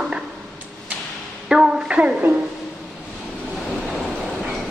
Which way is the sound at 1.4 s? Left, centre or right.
Centre.